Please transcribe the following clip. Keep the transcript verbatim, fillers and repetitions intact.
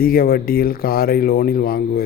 அதிக வட்டியில் காரை லோனில் வாங்குவது.